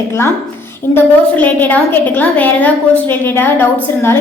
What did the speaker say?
கேட்டுக்கலாம். இந்த கோர்ஸ் ரிலேட்டடாகவும் கேட்டுக்கலாம். வேறு ஏதாவது கோர்ஸ் ரிலேட்டடாக டவுட்ஸ் இருந்தாலும்.